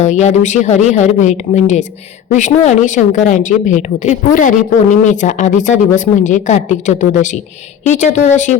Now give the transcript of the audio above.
या दिवशी हरिहर भेट म्हणजेच विष्णू आणि शंकरांची भेट होते. त्रिपुरारी पौर्णिमेचा आधीचा दिवस म्हणजे कार्तिक चतुर्दशी. ही चतुर्दशी.